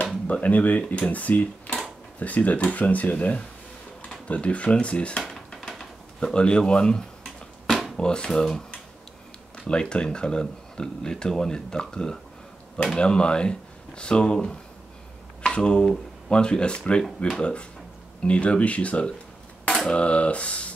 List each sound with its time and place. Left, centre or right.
0.3 s speech: left
5.3 s dishes: centre
6.1 s speech: centre